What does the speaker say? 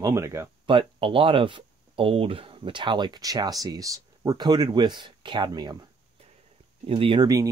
Moment ago. But a lot of old metallic chassis were coated with cadmium. In the interbeing